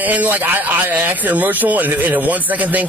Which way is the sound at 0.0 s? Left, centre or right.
Right.